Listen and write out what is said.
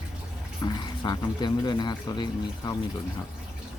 ฝากคำเตือนไว้ด้วยนะครับ ตัวเลขมีเข้ามีหลุดครับ